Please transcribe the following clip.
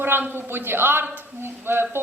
Ранку боді-арт.